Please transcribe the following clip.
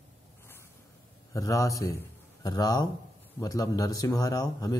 रा से राव मतलब नरसिम्हा राव, हमें।